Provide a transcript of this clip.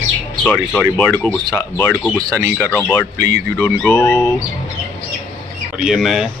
Sorry, bird को गुस्सा नहीं कर रहा हूँ, bird please you don't go. और ये मैं।